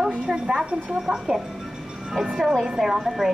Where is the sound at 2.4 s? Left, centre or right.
Centre.